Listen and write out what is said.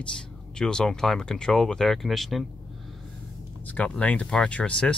Dual zone climate control with air conditioning. It's got lane departure assist.